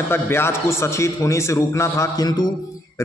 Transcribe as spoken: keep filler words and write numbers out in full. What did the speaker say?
तक ब्याज को सचेत होने से रोकना था, किंतु।